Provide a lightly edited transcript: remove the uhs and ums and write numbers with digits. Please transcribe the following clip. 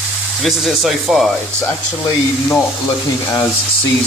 So this is it so far. It's actually not looking as seasoned.